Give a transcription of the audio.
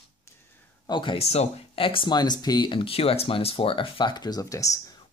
Okay, so x minus p and qx minus 4 are factors of this.